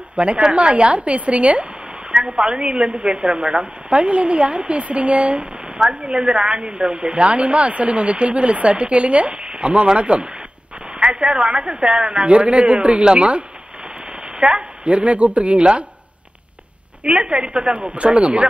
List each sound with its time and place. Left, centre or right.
0.1 s a woman's voice: right
5.8 s a woman's voice: centre
13.0 s speech: right
14.4 s a woman's voice: right
17.0 s a woman's voice: right